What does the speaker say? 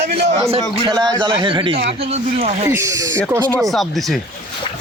মাছের ঠেলায় জালে হেরে ফেটে একটু মাছ চাপ দিছে।